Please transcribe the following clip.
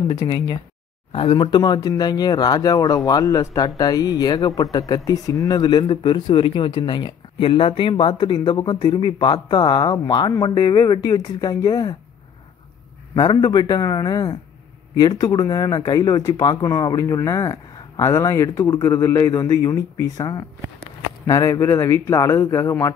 இருந்துச்சுங்க இங்கே. அது மட்டுமா வச்சுருந்தாங்க, ராஜாவோட வாலில் ஸ்டார்ட் ஆகி ஏகப்பட்ட கத்தி சின்னதுலேருந்து பெருசு வரைக்கும் வச்சுருந்தாங்க. எல்லாத்தையும் பார்த்துட்டு இந்த பக்கம் திரும்பி பார்த்தா மான் மண்டையவே வெட்டி வச்சுருக்காங்க. மிரண்டு போயிட்டாங்க. நான் எடுத்து கொடுங்க, நான் கையில் வச்சு பார்க்கணும் அப்படின்னு சொன்னேன். அதெல்லாம் எடுத்து கொடுக்கறது இல்லை, இது வந்து யூனிக் பீஸாக. நிறைய பேர் அதை வீட்டில் அழகுக்காக.